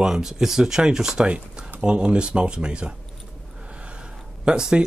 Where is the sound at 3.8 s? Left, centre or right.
Right.